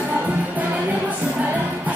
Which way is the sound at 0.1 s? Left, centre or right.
Centre.